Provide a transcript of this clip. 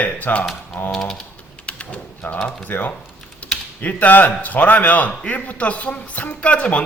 자, 보세요. 일단 저라면 1부터 3까지 먼저.